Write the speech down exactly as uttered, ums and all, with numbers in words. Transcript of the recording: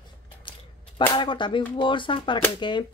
Para cortar mis bolsas para que me queden.